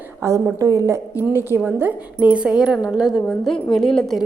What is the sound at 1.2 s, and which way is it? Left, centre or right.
A woman's voice, right.